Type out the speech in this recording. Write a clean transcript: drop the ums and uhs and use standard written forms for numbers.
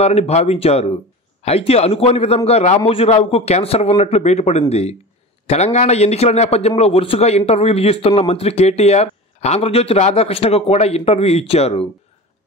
భావించారు. అయితే అనుకోని విధంగా రామోజీరావుకు క్యాన్సర్ ఉన్నట్లు బయటపడింది. తెలంగాణ ఎన్నికల నేపథ్యంలో వరుసగా ఇంటర్వ్యూలు ఇస్తున్న మంత్రి కేటీఆర్ ఆంధ్రజ్యోతి రాధాకృష్ణకు కూడా ఇంటర్వ్యూ ఇచ్చారు.